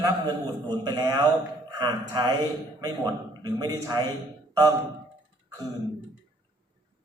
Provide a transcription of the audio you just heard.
รับเงินอุดหนุนไปแล้วหากใช้ไม่หมดหรือไม่ได้ใช้ต้อง คืน